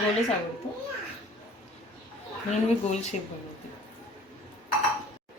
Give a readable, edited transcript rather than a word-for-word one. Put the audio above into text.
गोलच आवडतो, म्हणून मी गोल शेप बनवते.